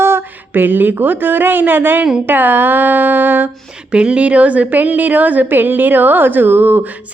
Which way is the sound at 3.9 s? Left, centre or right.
Centre.